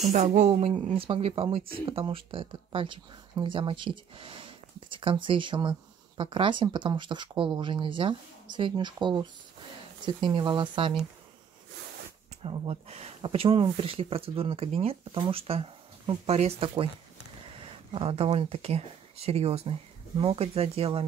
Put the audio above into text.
Да, голову мы не смогли помыть, потому что этот пальчик нельзя мочить. Вот эти концы еще мы покрасим, потому что в школу уже нельзя, в среднюю школу с цветными волосами. Вот. А почему мы пришли в процедурный кабинет? Потому что, ну, порез такой довольно-таки серьезный. Ноготь задела.